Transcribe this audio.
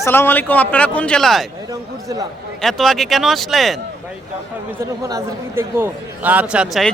আসসালামু আলাইকুম, আপনারা কোন জেলায়? রংপুর জেলা। এত আগে কেন আসলেন? ভাই, ডক্টর মিজানুর রহমান আজহারী দেখবো। আচ্ছা আচ্ছা।